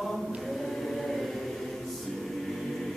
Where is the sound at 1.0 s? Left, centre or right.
Centre.